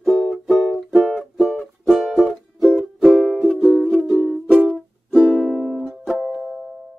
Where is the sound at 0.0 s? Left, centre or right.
Centre.